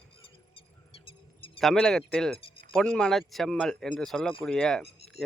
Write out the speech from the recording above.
தமிழகத்தில் பொன்மனச் செம்மல் என்று சொல்லக்கூடிய.